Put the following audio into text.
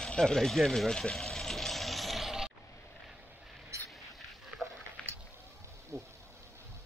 Dobra, idziemy, chodźcie.